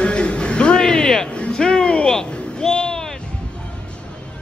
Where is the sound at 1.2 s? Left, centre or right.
Left.